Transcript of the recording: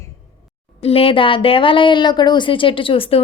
లేదా దేవాలయాల్లో కూడా ఉసిరి చెట్టు చూస్తూ.